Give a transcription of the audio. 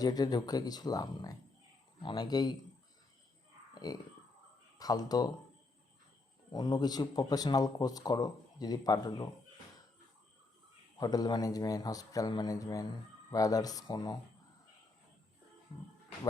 গ্র্যাজুয়েটে ঢুকে কিছু লাভ নাই। অনেকেই ফালতু অন্য কিছু প্রফেশনাল কোর্স করো যদি পারো, hotel management, hospital management বা আদার্স কোনো।